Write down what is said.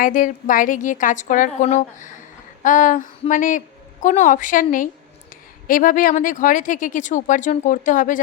মায়েদের বাইরে গিয়ে কাজ করার কোনো মানে কোনো অপশান নেই। এইভাবেই আমাদের ঘরে থেকে কিছু উপার্জন করতে হবে।